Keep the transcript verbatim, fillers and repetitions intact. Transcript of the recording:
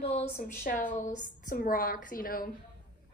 Some shells, some rocks, you know.